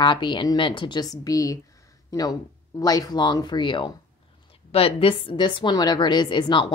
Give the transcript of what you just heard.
Happy and meant to just be, you know, lifelong for you. But this one, whatever it is, is not